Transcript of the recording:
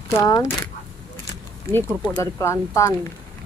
Kan? Ini kerupuk dari Kelantan.